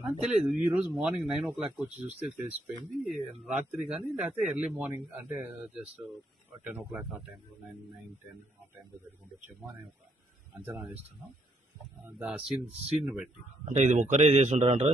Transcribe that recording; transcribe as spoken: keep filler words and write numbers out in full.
అంతేలేదు, ఈ రోజు morning nine ఓ clock వచ్చి చూస్తే తెలిసిపోయింది. రాత్రి కానీ లేకపోతే ఎర్లీ మార్నింగ్ అంటే just ten ఓ clock ఆ టైంలో, nine nine ten ఆ టైంలో జరిగి ఉండొచ్చేమో అనే ఒక అంచనా వేస్తున్నాం, దా సీన్ సీన్ బట్టి. అంటే ఇది ఒక్కరే చేసి ఉంటారంటారా?